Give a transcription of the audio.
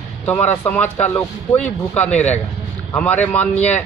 तो हमारा समाज का लोग कोई भूखा नहीं रहेगा। हमारे माननीय।